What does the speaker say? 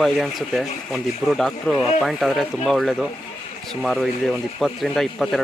ಇದೆ ಅನಿಸುತ್ತೆ. ಒಂದಿಬ್ಬರು ಡಾಕ್ಟ್ರು ಅಪಾಯಿಂಟ್ ಆದರೆ ತುಂಬ ಒಳ್ಳೆಯದು. ಸುಮಾರು ಇಲ್ಲಿ ಒಂದು 20ರಿಂದ 22.